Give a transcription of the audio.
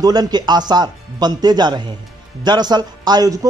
आंदोलन के आसार बनते जा रहे हैं। दरअसल आयोजकों।